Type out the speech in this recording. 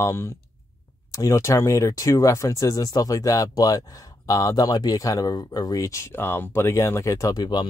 You know, Terminator 2 references and stuff like that, but that might be a kind of a reach. But again, like I tell people, I'm